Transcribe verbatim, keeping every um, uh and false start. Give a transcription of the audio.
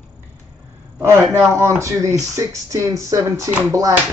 All right, now on to the sixteen seventeen Black.